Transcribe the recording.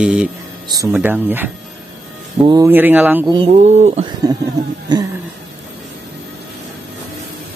Sumedang ya. Bu, ngiring ngalangkung, Bu.